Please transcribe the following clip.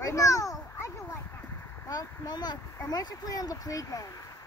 Right, Mama? No, I don't like that. Mama, I want to play on the playground.